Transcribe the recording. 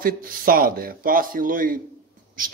Sade, pa asnjë lloj.